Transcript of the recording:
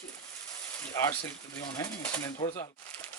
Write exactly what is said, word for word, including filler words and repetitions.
ये art silk rayon है, इसमें थोड़ा सा।